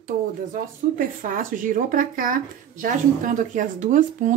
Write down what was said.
Todas, ó, super fácil, girou pra cá, já juntando aqui as duas pontas.